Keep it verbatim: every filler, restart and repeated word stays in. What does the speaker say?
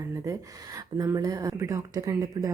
കാണുന്നത്. നമ്മൾ അപ്പോൾ ഡോക്ടറെ കണ്ടപ്പോൾ.